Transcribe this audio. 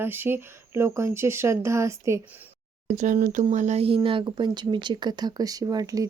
अशी लोकांची श्रद्धा असते. मित्रांनो, तुम्हाला ही नागपंचमीची कथा कशी वाटली?